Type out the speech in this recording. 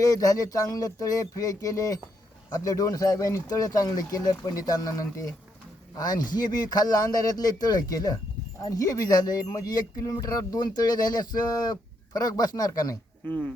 ते झाले चांगले तळे फिळे केले आपल्या डोन साहेबांनी तळे चांगलं केलं पंडितांना ते, आणि हे बी खाल्लं अंधाऱ्यातले तळं केलं आणि हे बी झाले, म्हणजे 1 किलोमीटरात 2 तळे झाल्यास फरक बसणार का नाही?